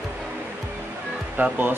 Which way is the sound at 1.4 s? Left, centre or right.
Right.